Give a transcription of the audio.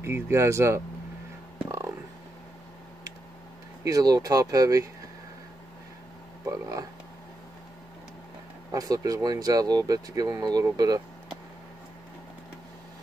These guys up. He's a little top heavy, but I flip his wings out a little bit to give him a little bit of